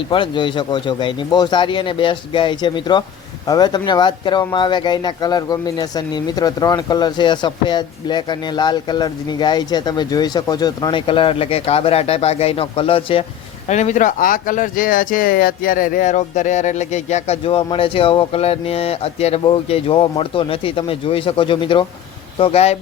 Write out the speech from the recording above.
પણ જોઈ શકો છો. ગાયની બહુ સારી અને બેસ્ટ ગાય છે મિત્રો. હવે તમને વાત કરવામાં આવે ગાયના કલર કોમ્બિનેશનની, મિત્રો, ત્રણ કલર છે, સફેદ, બ્લેક અને લાલ કલરની ગાય છે. તમે જોઈ શકો છો, ત્રણેય કલર એટલે કે કાબરા ટાઈપ આ ગાયનો કલર છે. અને મિત્રો, આ કલર જે છે એ અત્યારે rare of the rare, એટલે કે ક્યાંક જ જોવા મળે છે. આવો કલરને અત્યારે બહુ ક્યાંય જોવા મળતો નથી. તમે જોઈ શકો છો મિત્રો. તો ગાય.